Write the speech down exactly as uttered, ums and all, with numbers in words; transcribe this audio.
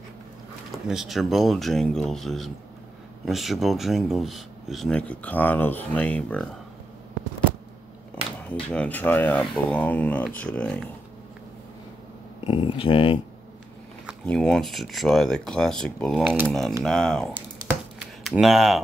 Mister Bojangles is Mister Bojangles is Nikocado's neighbor. Uh, he's gonna try out Bologna today. Okay. He wants to try the classic bologna now. Now.